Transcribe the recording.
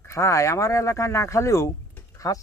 খায়, আমার এলাকায় না খালেও।